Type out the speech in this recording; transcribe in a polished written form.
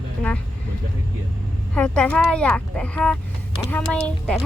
นะ เหมือนจะให้เกียรติ แต่ถ้าอยากแต่ถ้าไม่แต่